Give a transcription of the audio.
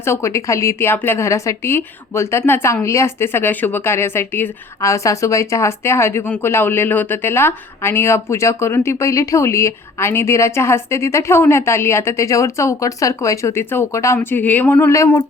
चौकटीखाली ती आपल्या घरासाठी बोलतात ना, चांगली असते सगळ्या शुभ कार्यासाठी. सासूबाईच्या हस्ते हळदी कुंकू लावलेलं होतं त्याला आणि पूजा करून ती पहिली ठेवली आणि दिराच्या हस्ते तिथं ठेवण्यात आली. आता त्याच्यावर चौकट सरकवायची होती. चौकट आमची हे म्हणून लय मोठी.